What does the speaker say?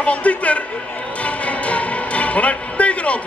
Van Dieter vanuit Nederland.